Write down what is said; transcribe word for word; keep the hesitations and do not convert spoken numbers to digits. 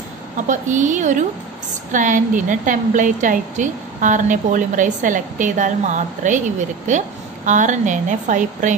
അപ്പോൾ ഈ ഒരു സ്ട്രാൻഡിനെ ടെംപ്ലേറ്റ് ആയിട്ട് R N A polymerase select ചെയ്താൽ മാത്രമേ ഇവർക്ക് ആർ എൻ എനെ ഫൈവ് പ്രൈം.